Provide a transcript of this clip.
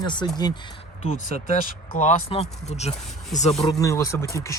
Сидінь. Тут все теж класно. Тут же забруднилося, бо тільки.